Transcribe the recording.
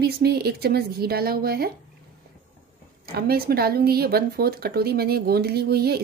इसमें 1 चम्मच घी डाला हुआ है। अब मैं इसमें डालूंगी ये 1/4 कटोरी मैंने गोंद ली हुई है।